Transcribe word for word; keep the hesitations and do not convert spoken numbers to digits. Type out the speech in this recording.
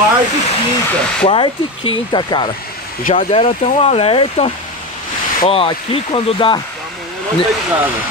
Quarta e quinta. Quarta e quinta, cara. Já deram até um alerta. Ó, aqui quando dá... Amanhã não sai de casa.